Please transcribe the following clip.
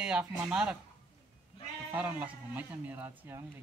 Afo manaraka, dia farany lasa vao mainka miharatsy ihany ilay.